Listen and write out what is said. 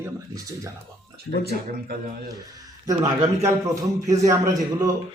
আমরা নিশ্চয়ই জানাবো আপনাদের। বলছি আগামীকাল জানা যাবে? দেখুন, আগামীকাল প্রথম ফেজে আমরা যেগুলো